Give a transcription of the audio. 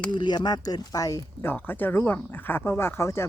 ยูเรียมากเกินไป ดอกเขาจะร่วงนะคะ เพราะว่าเขาจะ